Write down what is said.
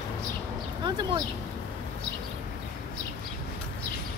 I want some more.